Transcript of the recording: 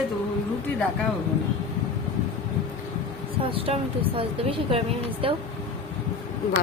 তো রুটি ঢাকা হবো না। Sauce, tomato sauce দাও, বেশি করে মেয়োনিজ দাও।